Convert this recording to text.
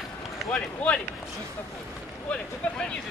Толик, Толик! Толик, ну подходи же.